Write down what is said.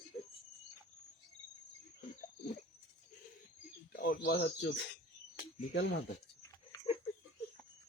Doubt মাথার চোখ। নিকাল মাথা।